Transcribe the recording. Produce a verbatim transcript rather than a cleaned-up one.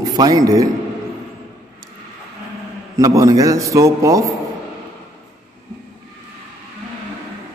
Find என்ன பாருங்க, slope of.